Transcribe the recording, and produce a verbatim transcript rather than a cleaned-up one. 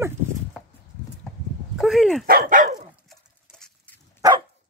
Cógela.